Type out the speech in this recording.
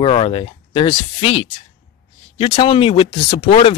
Where are they? They're his feet. You're telling me with the support of